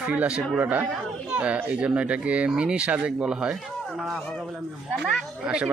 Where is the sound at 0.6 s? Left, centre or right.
Right; by 4.1 s centre.